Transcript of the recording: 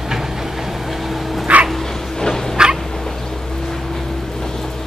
(no speech)